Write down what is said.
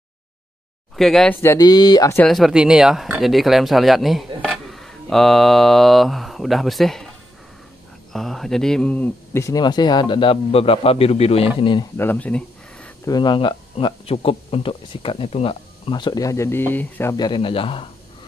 Oke guys, jadi hasilnya seperti ini ya. Jadi kalian bisa lihat nih, udah bersih. Jadi di sini masih ada beberapa biru-birunya sini nih, dalam sini. Tapi memang nggak cukup untuk sikatnya itu nggak masuk dia, jadi saya biarin aja.